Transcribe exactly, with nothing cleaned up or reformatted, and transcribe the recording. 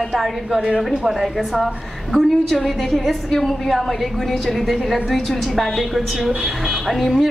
Target गरेर पनि बनाएको छ। गुन्यु चोलीदेखि यस यो मुभीमा मैले गुन्यु चोलीदेखि र दुई चुल्ठी बाटेको छु। अनि मेरो।